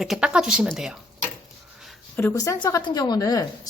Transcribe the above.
이렇게 닦아주시면 돼요. 그리고 센서 같은 경우는